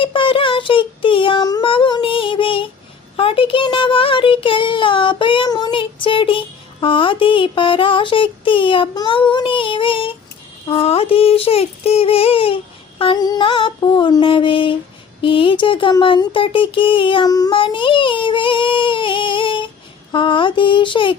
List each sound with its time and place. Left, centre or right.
0.0 s child singing: left
10.7 s a sound: left
20.1 s mantra: centre